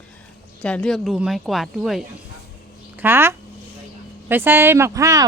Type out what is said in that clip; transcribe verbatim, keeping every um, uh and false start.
จะเลือกดูไม้กวาดด้วย ค่ะ ไปใส่มะพร้าว